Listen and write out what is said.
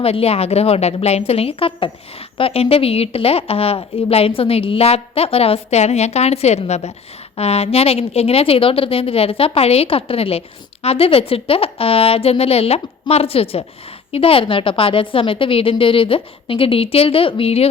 വലിയ ആഗ്രഹം ഉണ്ടായിരുന്നു, ബ്ലൈൻഡ്സ് അല്ലെങ്കിൽ കർട്ടൻ. അപ്പോൾ എന്റെ വീട്ടിൽ ഈ ബ്ലൈൻഡ്സ് ഒന്നും ഇല്ലാത്ത ഒരവസ്ഥയാണ് ഞാൻ കാണിച്ചു തരുന്നത്. ഞാൻ എങ്ങനെയാണ് ചെയ്തുകൊണ്ടിരുന്നതെന്ന് വിചാരിച്ചാൽ പഴയ കർട്ടനില്ലേ, അത് വെച്ചിട്ട് ജനലെല്ലാം മറച്ചു വെച്ച്. ഇതായിരുന്നു കേട്ടോ പാലുകാച്ച സമയത്ത് വീടിന്റെ ഒരു ഇത്. നിങ്ങൾക്ക് ഡീറ്റെയിൽഡ് വീഡിയോ.